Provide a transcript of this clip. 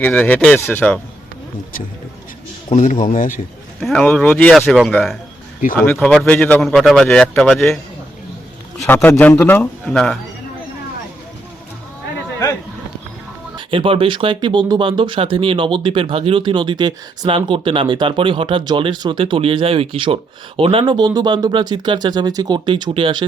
হেঁটে এসছে সব। আচ্ছা, কোনোদিন গঙ্গায় আসে? হ্যাঁ, ও রোজই আসে গঙ্গায়। কি খবর? আমি খবর পেয়েছি তখন কটা বাজে, 1টা বাজে। সাঁতার জানতো না? না। এরপর বেশ কয়েকটি বন্ধু বান্ধব সাথে নিয়ে নবদ্বীপের ভাগীরথী নদীতে স্নান করতে নামে। তারপরে হঠাৎ জলের স্রোতে তলিয়ে যায় ওই কিশোর। অন্যান্য বন্ধু বান্ধবরা চিৎকার চেঁচামেচি করতেই ছুটে আসে।